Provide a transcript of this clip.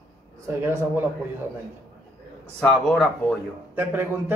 O sea, que era sabor a pollo solamente. Sabor a pollo. Te pregunté.